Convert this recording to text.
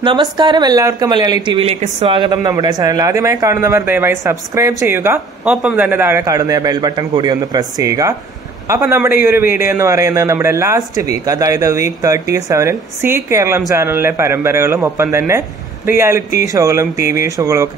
നമസ്കാരം, എല്ലാവർക്കും മലയാളി ടിവിയിലേക്ക് സ്വാഗതം. നമ്മുടെ ചാനൽ ആദ്യമായി കാണുന്നവർ ദയവായി സബ്സ്ക്രൈബ് ചെയ്യുക. ഒപ്പം തന്നെ താഴെ കാണുന്ന ബെൽ ബട്ടൺ കൂടി ഒന്ന് പ്രസ് ചെയ്യുക. അപ്പം നമ്മുടെ ഈ ഒരു വീഡിയോ എന്ന് പറയുന്നത് നമ്മുടെ ലാസ്റ്റ് വീക്ക്, അതായത് വീക്ക് 37-ൽ സീ കേരളം ചാനലിലെ പരമ്പരകളും ഒപ്പം തന്നെ റിയാലിറ്റി ഷോകളും TV ഷോകളും ഒക്കെ.